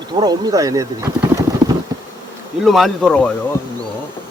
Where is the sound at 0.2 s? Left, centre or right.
Centre.